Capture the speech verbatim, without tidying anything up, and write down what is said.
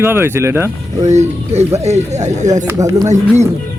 কিভাবে হয়েছিল এটা? ওই এই এই- এই- ভাদ্র মাস নিয়ে।